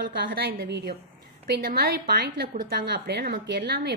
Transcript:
உங்களுக்காக தான் இந்த வீடியோ. இப்போ இந்த மாதிரி பாயிண்ட்ல கொடுத்தாங்க அப்படின்னா நமக்கு எல்லாமே.